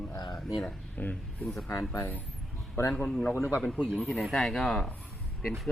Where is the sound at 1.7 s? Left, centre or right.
Left.